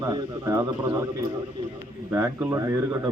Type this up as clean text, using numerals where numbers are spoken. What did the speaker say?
పేద ప్రజలకి బ్యాంకుల్లో నేరుగా.